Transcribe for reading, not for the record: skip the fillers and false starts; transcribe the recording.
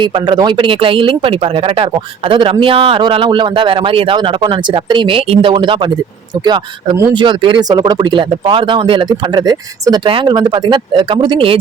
பண்றதும் இப்போ நீங்க லிங்க் பண்ணி பாருங்க, கரெக்டா இருக்கும். அதாவது ரம்யா அரோராலாம் உள்ள வந்தா வேற மாதிரி ஏதாவது நடக்கும்னு நினைச்சது அத்தனையுமே இந்த ஒண்ணு தான் பண்ணுது. ஓகேவா? அது மூஞ்சியோ அது பேரையும் சொல்ல கூட பிடிக்கல. இந்த பார் தான் வந்து எல்லாத்தையும் பண்றது. ஸோ இந்த ட்ரையாங்கிள் வந்து பாத்தீங்கன்னா கமருதீன்.